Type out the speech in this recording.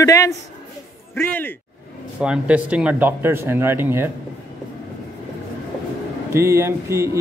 You dance? Really? So I'm testing my doctor's handwriting here. TMPE.